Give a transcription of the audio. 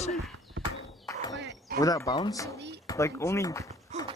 Without bounce? Like only.